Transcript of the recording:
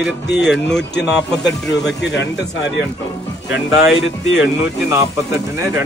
2848 രൂപയ്ക്ക് രണ്ട് സാരിയാണ് കേട്ടോ. 2848-ന്.